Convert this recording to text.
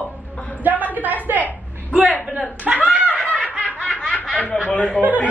Zaman kita SD. Gue bener. Kan nggak boleh kopi.